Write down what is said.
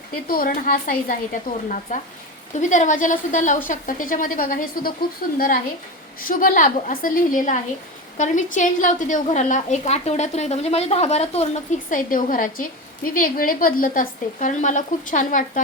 ते तोरण हा साईज आहे त्या तोरणाचा. तुम्ही दरवाजाला सुद्धा लावू शकता. त्याच्यामध्ये बघा, हे सुद्धा खूप सुंदर आहे. शुभ लाभ असं लिहिलेलं आहे. कारण मी चेंज लावते देवघराला एक आठवड्यातून एकदा, म्हणजे माझे 10-12 तोरणं फिक्स आहेत देवघराचे. मी वेगवेगळे बदलत असते, कारण मला खूप छान वाटतं.